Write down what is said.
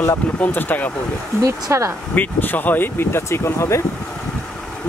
আপনার 50 টাকা পড়বে। বিট ছাড়া? বিট সহই, বিটটা চিকন হবে।